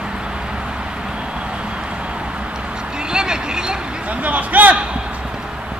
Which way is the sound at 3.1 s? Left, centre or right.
Centre.